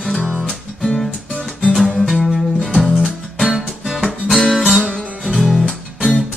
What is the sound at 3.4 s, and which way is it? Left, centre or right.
Music, centre.